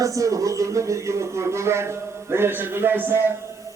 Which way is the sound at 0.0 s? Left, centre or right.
Right.